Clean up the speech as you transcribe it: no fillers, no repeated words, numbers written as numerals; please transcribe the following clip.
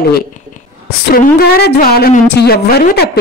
శృంగార జ్వాల నుంచి ఎవ్వరూ.